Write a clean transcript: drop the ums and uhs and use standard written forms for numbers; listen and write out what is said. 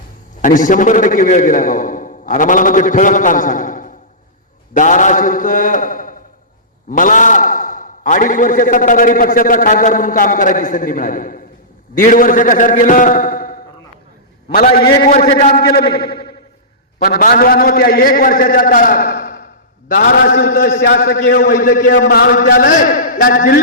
आणि 100% वेळ दिला बाबा. आता मला म्हणजे ठळक काम सांगा. धाराशिवचं मला 2.5 वर्ष सत्ताधारी पक्षाचा खासदार म्हणून काम करायची संधी मिळाली. 1.5 वर्ष कशात गेलं? मला एक वर्ष काम केलं मी, पण बांधवांनो, त्या एक वर्षाच्या काळात धाराशिवचं शासकीय वैद्यकीय महाविद्यालय या जिल्ह्यात.